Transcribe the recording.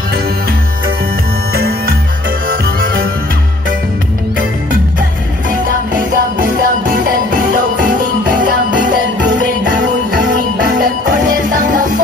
Mega, mega, meter, below, mega, meter, నువ్వే నాకు lucky matter. కొట్టేద్దాం.